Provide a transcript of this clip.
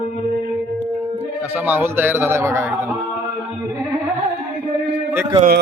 कसा माहोल तयार झालाय बघा एकदम. एक.